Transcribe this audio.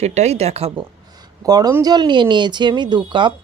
সেটাই দেখাবো। গরম জল নিয়ে নিয়েছি আমি 2 কাপ।